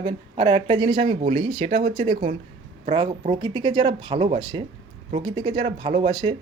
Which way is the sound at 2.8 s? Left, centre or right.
Centre.